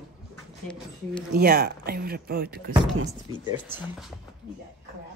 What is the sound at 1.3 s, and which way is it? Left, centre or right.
Speech, right.